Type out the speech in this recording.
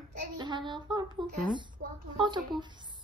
Det här är Powerpuff. Powerpuff.